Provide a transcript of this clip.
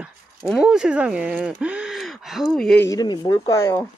어머 세상에. 아우, 얘 이름이 뭘까요?